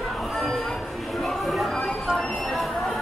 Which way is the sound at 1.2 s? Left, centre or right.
Centre.